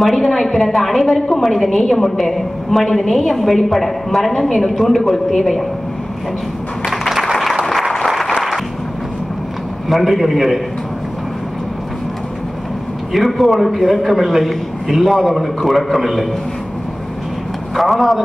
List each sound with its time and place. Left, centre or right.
0.0 s a woman's voice: centre
6.9 s applause: centre
9.8 s a woman's voice: centre
13.1 s a woman's voice: centre
17.7 s a woman's voice: centre